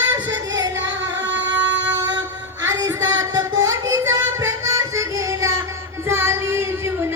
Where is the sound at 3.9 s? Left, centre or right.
Right.